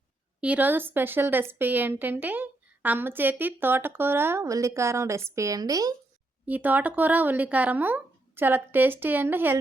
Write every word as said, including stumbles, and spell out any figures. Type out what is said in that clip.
ఈరోజు special recipe ఏంటంటే అమ్మ చేతి తోటకూర ఉల్లికారం రెసిపీ అండి. ఈ తోటకూర ఉల్లికారము చాలా tasty and healthy.